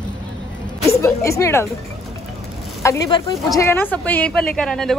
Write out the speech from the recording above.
इसमें डाल दो। अगली बार कोई पूछेगा ना, सबको यहीं पर लेकर आना है। देखो।